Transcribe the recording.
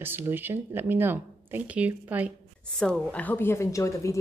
A solution, let me know. Thank you. Bye. So I hope you have enjoyed the video.